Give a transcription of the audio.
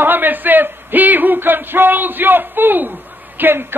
Muhammad says, he who controls your food can